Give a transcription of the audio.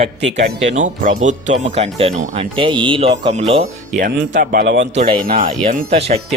శక్తి కంటెను ప్రభుత్వము కంటెను. అంటే ఈ లోకంలో ఎంత బలవంతుడైనా, ఎంత శక్తి.